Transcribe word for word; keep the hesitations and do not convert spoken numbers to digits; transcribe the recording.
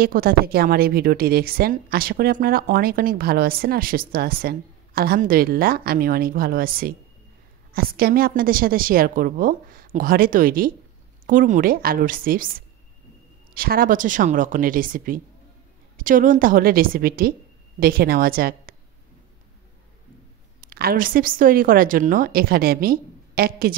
কোথা থেকে আমার এই ভিডিওটি দেখছেন, আশা করি আপনারা অনেক অনেক ভালো আছেন আর সুস্থ আছেন। আলহামদুলিল্লাহ, আমি অনেক ভালো আছি। আজকে আমি আপনাদের সাথে শেয়ার করব ঘরে তৈরি কুড়মুড়ে আলুর চিপস সারা বছর সংরক্ষণের রেসিপি। চলুন তাহলে রেসিপিটি দেখে নেওয়া যাক। আলুর চিপস তৈরি করার জন্য এখানে আমি এক কেজি।